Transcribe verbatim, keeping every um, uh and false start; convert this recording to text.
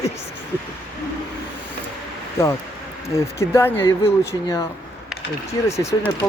Так, е, вкидання і вилучення в Тірасі сьогодні.